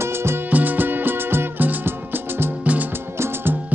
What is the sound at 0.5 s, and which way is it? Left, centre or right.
Music, right.